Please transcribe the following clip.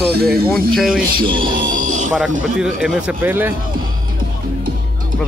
De un Chevy para competir en SPL.